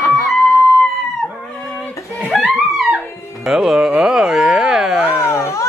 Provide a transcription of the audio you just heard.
Hello. Oh, yeah.